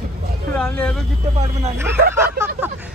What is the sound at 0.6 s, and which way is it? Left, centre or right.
Speech, centre.